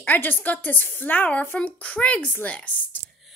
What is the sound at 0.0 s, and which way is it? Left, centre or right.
A woman's voice, left.